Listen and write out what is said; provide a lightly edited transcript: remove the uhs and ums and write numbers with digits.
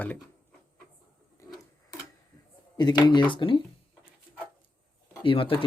ఇది క్లీన్ చేసుకుని ఇది మొత్తం.